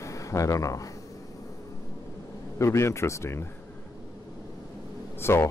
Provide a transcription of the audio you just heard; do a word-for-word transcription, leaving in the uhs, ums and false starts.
I don't know. It'll be interesting. So.